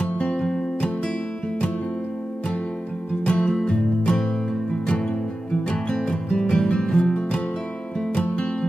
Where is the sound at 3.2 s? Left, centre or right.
Left.